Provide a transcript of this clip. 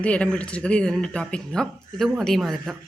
இடம் பிடிச்சிருக்குது. இது ரெண்டு டாபிக் தான். இதுவும் அதே மாதிரி தான்.